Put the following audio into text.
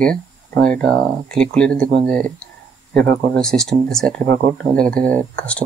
আপনারা এটা ক্লিক করলে দেখবেন যে রেফার কোডের সিস্টেম দিতেছে, রেফার কোড, ওই জায়গা থেকে কাজটা।